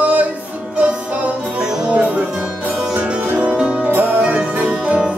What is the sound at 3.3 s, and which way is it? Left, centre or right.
Music, centre.